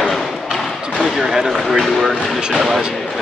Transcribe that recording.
Do you feel like you're ahead of where you were conditioning-wise?